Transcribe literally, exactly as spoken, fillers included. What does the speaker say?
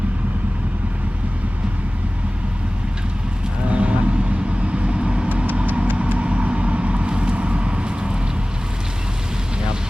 อ่า นี่ครับ